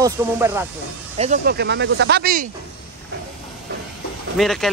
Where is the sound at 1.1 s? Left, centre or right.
Right.